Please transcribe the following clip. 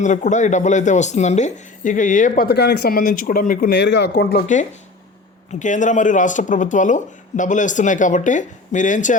కూడా ఈ డబ్బులు అయితే వస్తుందండి. ఇక ఏ పథకానికి సంబంధించి కూడా మీకు నేరుగా అకౌంట్లోకి కేంద్ర మరియు రాష్ట్ర ప్రభుత్వాలు డబ్బులు వేస్తున్నాయి. కాబట్టి మీరు ఏం చేయాలి?